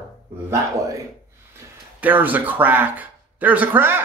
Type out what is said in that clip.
That way. There's a crack. There's a crack.